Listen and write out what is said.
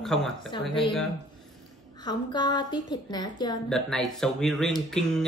Không à? Sầu riêng. Không có tí thịt nào hết trơn. Đợt này sầu riêng King.